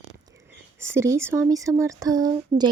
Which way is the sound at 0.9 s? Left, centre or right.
Centre.